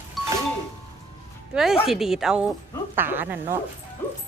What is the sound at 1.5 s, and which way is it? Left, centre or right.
Speech, centre.